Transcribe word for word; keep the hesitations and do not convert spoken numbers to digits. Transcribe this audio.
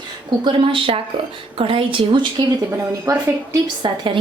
કુકરમાં શાક કઢાઈ જેવું જ કેવી રીતે બનાવવાની પરફેક્ટ ટિપ્સ સાથે.